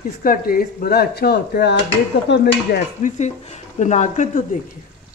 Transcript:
इसका टेस्ट बड़ा अच्छा होता है। आप एक दफ़ा मेरी रेसिपी से बनाकर तो देखें।